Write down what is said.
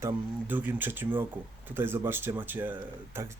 Tam drugim, trzecim roku. Tutaj zobaczcie, macie tak,